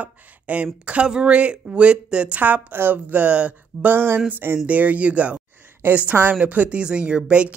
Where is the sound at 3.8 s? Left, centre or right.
Right.